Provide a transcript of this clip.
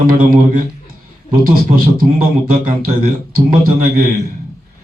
Madam ಅವ್ರಿಗೆ ಋತುಸ್ಪರ್ಶ ತುಂಬ ಮುದ್ದಾಗಿ ಕಾಣ್ತಾ ಇದೆ, ತುಂಬ ಚೆನ್ನಾಗಿ.